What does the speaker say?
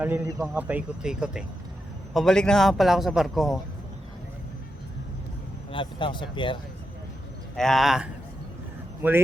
Malilibang ka paikot-ikot eh. Pabalik na nga pala ako sa barko. Oh. Malapit na ako sa pier. Kaya muli.